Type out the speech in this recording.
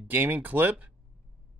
Gaming clip.